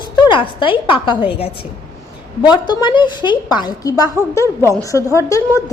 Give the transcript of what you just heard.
রাস্তাই পাকা হয়ে গেছে। বর্তমানে সেই পালকি বাহকদের বংশধরদের মধ্যে।